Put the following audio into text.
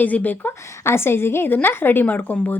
ಸೈಜಿಗೆ ಬೇಕು ಆ ಸೈಜಿಗೆ ಇದನ್ನು ರೆಡಿ ಮಾಡ್ಕೊಬೋದು.